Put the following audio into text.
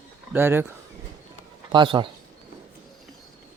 Direct પાછળ.